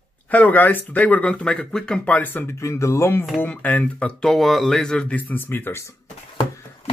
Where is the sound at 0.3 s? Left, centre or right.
Left; by 2.0 s centre.